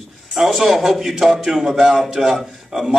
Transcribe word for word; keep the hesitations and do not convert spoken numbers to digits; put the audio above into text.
I also hope you talk to them about uh, uh,